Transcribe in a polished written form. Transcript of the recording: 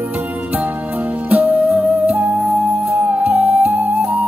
(no speech)